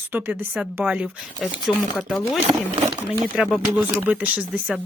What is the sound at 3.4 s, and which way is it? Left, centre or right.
Speech, centre.